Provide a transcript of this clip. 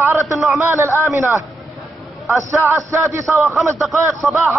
معرة النعمان الآمنة، الساعة 6:05 صباحا.